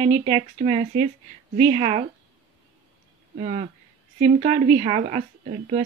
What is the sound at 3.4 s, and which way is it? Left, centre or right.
Speech, right.